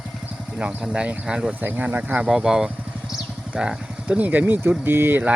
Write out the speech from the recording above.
พี่น้องท่านใดหารถใส่งานราคาเบาๆ ก็ตัวนี้ก็มีจุดดีหลาย